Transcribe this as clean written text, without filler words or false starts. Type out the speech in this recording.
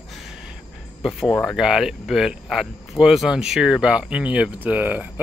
before I got it, but I was unsure about any of the